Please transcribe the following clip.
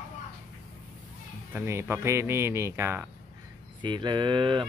ตอนนี้ประเพณีนี่ก็ สิเริ่ม